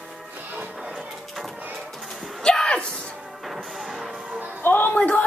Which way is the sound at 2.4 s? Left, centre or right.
Left.